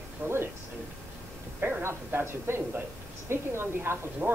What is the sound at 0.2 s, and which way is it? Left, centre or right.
Speech, right.